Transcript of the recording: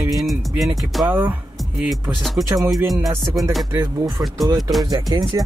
Bien, bien equipado y pues se escucha muy bien. Hazte cuenta que traes woofer, todo es de agencia.